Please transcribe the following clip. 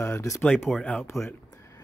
DisplayPort output.